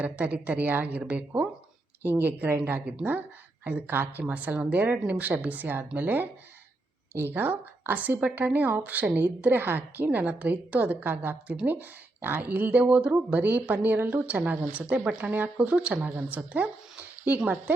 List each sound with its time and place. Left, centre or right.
0.0 s speech: centre